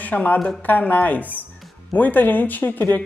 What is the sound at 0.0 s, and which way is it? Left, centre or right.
Speech, left.